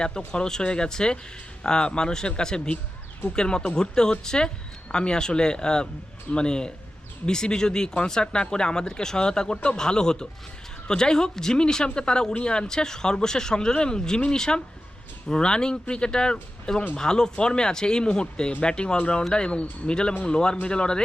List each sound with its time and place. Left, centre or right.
0.3 s speech: centre